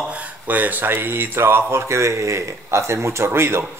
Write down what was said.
Pues hay trabajos que hacen mucho ruido.